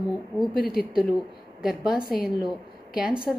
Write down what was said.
ఊపిరితిత్తులు, గర్భాశయంలో క్యాన్సర్.